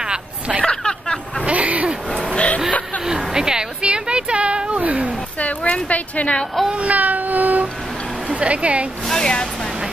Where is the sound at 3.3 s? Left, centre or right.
Right.